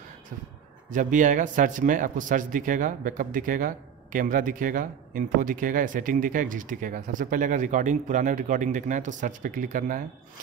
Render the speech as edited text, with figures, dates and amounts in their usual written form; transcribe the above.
जब भी आएगा सर्च में आपको सर्च दिखेगा, बैकअप दिखेगा, कैमरा दिखेगा, इन्फो दिखेगा, सेटिंग दिखेगा, एग्जिट दिखेगा। सबसे पहले अगर रिकॉर्डिंग, पुराना रिकॉर्डिंग देखना है तो सर्च पे क्लिक करना है।